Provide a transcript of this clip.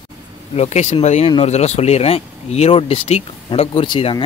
Location பார்த்தீங்கன்னா இன்னொரு தடவை சொல்லிடுறேன், ஈரோடு டிஸ்ட்ரிக் மொடக்குறிச்சி தாங்க.